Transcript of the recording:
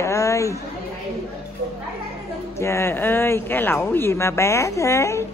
Ơi, trời ơi, cái lẩu gì mà bé thế.